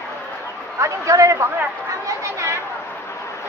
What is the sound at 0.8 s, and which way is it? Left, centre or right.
Speech, right.